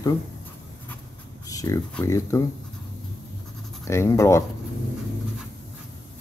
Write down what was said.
Circuito em bloco.